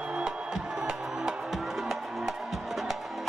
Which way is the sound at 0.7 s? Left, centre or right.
Centre.